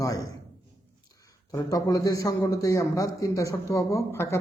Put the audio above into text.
নয়। তাহলে টপোলজির সংজ্ঞা অনুযায়ী আমরা তিনটা শর্ত পাবো। ফাঁকা।